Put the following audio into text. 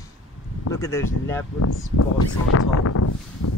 Look at those leopard spots on top.